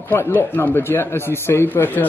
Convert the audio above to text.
Quite lot numbered yet, as you see, but